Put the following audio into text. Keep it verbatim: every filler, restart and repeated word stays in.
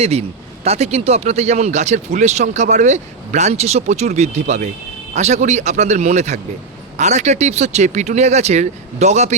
দিন, তাতে কিন্তু আপনাদের যেমন গাছের ফুলের সংখ্যা বাড়বে, ব্রাঞ্চেসও প্রচুর বৃদ্ধি পাবে। আশা করি আপনাদের মনে থাকবে। আর একটা টিপস হচ্ছে পিটুনিয়া গাছের ডগা।